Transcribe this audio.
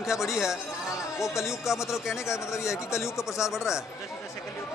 संख्या बढ़ी है, वो कलयुग का मतलब, कहने का मतलब यह है कि कलयुग का प्रसार बढ़ रहा है। जैसे जैसे कलयुग।